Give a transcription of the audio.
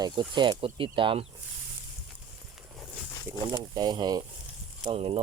ค์กดแชร์กดติดตาม เป็นกำลังใจให้ ช่องน้อย